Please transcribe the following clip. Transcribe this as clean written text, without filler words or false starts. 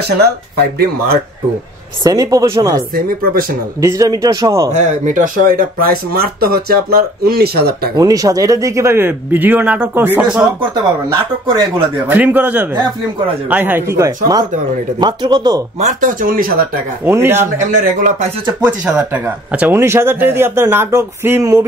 Professional 5D Mark II। Semi professional, semi professional, digital meter সহ। হ্যাঁ, metre সহ। এটা প্রাইস মাত্র হচ্ছে আপনার 19,000 টাকা। 19,000। এটা দিয়ে কিভাবে ভিডিও, নাটক সব করতে পারবেন, নাটক করে এগুলা দিয়ে ফিল্ম করা যাবে। হ্যাঁ, ফিল্ম করা যাবে। হাই হাই, কি কয়, সব করতে পারবেন এটা দিয়ে। মাত্র কত? মাত্র হচ্ছে 19,000 টাকা। 19। এমনি রেগুলার প্রাইস হচ্ছে 25,000 টাকা। আচ্ছা, 19,000 টাকা দিয়ে আপনার নাটক, ফিল্ম, মুভি।